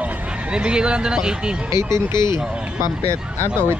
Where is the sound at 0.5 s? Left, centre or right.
Centre.